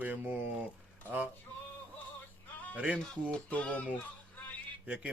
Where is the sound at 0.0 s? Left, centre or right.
Right.